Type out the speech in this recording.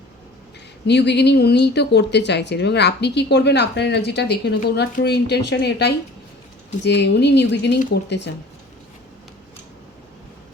New beginning উনিই তো করতে চাইছেন এবং আপনি কি করবেন, আপনার এনার্জিটা দেখে নেবো। ওনার ট্রু ইন্টেনশন এটাই যে উনি নিউ বিগিনিং করতে চান।